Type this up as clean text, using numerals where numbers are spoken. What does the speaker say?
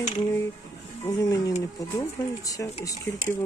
Вони мені не подобаються. І скільки